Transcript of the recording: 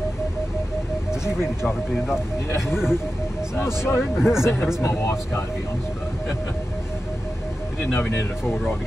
Does he really drive a BMW? Yeah. Sadly, it's my wife's car, to be honest, but we didn't know we needed a four-wheel drive.